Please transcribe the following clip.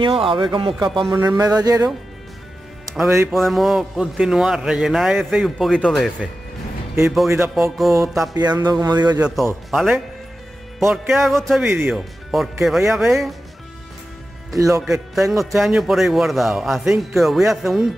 A ver cómo escapamos en el medallero. A ver si podemos continuar, rellenar ese y un poquito de ese. Y poquito a poco tapiando, como digo yo, todo, ¿vale? ¿Por qué hago este vídeo? Porque vais a ver lo que tengo este año por ahí guardado. Así que os voy a hacer un